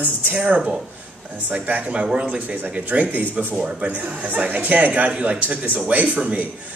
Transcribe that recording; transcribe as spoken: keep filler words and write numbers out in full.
This is terrible. It's like back in my worldly phase, I could drink these before, but now I was like, I can't. God, you like took this away from me.